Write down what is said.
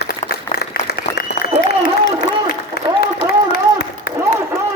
Korusun Sultanım.